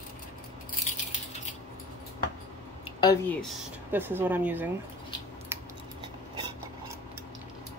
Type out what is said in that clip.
Of yeast. This is what I'm using.